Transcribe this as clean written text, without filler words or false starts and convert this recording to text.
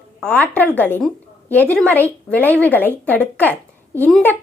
ஆற்றல்களின் எதிர்மறை விளைவுகளை தடுக்க இந்த.